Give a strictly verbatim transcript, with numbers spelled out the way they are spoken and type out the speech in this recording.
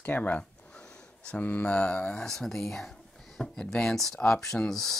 Camera. Some, uh, some of the advanced options.